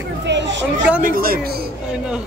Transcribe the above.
I'm coming for you. I know.